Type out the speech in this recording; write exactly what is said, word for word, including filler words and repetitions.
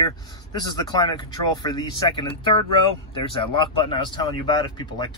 This is the climate control for the second and third row. There's that lock button I was telling you about if people like to